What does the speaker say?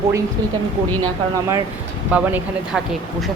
Boring ফিলটা আমি করি না, কারণ আমার বাবান এখানে থাকে, বসে।